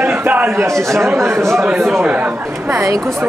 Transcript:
L'Italia se siamo in questa situazione. Beh, in questo